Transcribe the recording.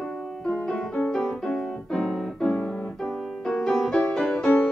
(no speech)